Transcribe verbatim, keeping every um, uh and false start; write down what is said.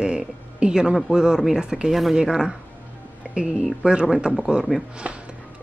Y yo no me pude dormir hasta que ella no llegara. Y pues Rubén tampoco durmió.